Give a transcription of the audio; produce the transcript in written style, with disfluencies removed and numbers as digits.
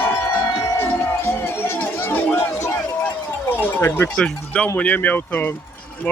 Jakby ktoś w domu nie miał, to